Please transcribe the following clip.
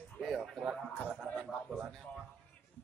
Iya, gerakan tanpa bolanya.